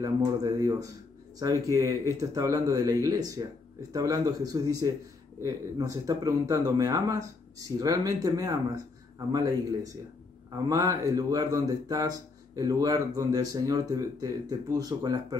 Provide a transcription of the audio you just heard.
El amor de Dios. Sabe que esto está hablando de la iglesia. Está hablando Jesús, dice, nos está preguntando, ¿me amas? Si realmente me amas, ama la iglesia. Ama el lugar donde estás, el lugar donde el Señor te puso con las personas.